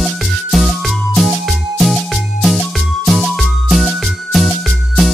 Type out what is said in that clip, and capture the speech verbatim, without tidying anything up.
(no speech)